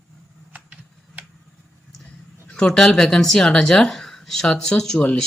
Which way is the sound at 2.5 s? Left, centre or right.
Centre.